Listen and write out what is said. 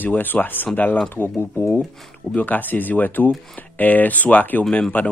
Wè swa sandal lan twò gwo pou ou, oubyen ou ka sezi wè tou, swa ke ou menm pandan.